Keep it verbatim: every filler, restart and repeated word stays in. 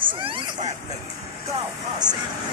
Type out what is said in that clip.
ศูนย์ แปด หนึ่ง เก้า ห้า สี่